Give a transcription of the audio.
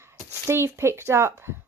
Steve picked up